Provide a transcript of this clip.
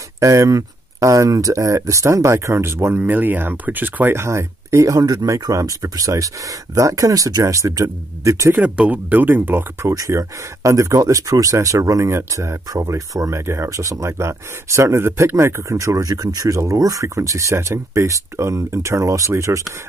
And the standby current is 1 milliamp, which is quite high. 800 microamps to be precise. That kind of suggests they've taken a building block approach here, and they've got this processor running at probably 4 megahertz or something like that. Certainly the PIC microcontrollers, you can choose a lower frequency setting based on internal oscillators.